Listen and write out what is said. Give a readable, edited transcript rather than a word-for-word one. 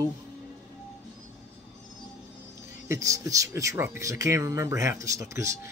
It's rough because I can't remember half the stuff because